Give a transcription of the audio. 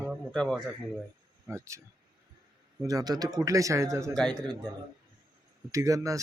मोठ्या भावाचा एक मुलगा आहे. अच्छा, म्हणजे आता ते कुठल्या शाळेत जातात? गायत्री विद्यालय. तिघांना.